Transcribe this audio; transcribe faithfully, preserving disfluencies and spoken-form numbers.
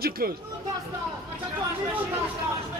Ҷиқир.